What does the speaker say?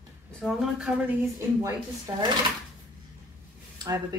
So I'm going to cover these in white to start. I have a big